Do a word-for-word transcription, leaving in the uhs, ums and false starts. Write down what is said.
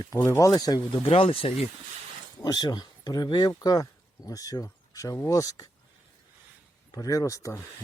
Поливалися і удобрялися, і ось о, прививка, ось о, ще воск, прироста.